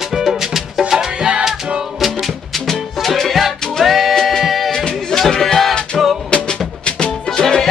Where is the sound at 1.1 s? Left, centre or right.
Right.